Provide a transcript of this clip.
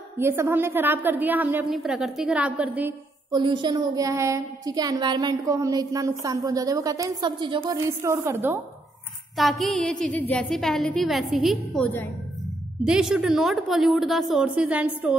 ये सब हमने खराब कर दिया, हमने अपनी प्रकृति खराब कर दी, पोल्यूशन हो गया है, ठीक है, एनवायरनमेंट को हमने इतना नुकसान पहुंचा दिया। वो कहते हैं इन सब चीज़ों को रिस्टोर कर दो ताकि ये चीज़ें जैसी पहले थी वैसी ही हो जाए। They should not pollute the sources and store।